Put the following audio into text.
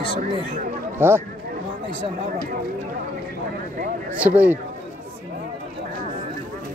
ها؟ 70.